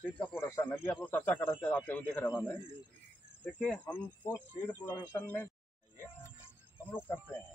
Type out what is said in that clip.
Seed का production अभी आप लोग चर्चा कर रहे थे, आते हुए देख रहा था मैं। देखिए, हमको सीड प्रोडक्शन में हम लोग करते हैं।